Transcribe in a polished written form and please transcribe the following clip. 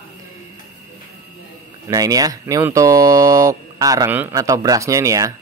Nah ini ya, ini untuk areng atau berasnya ini ya.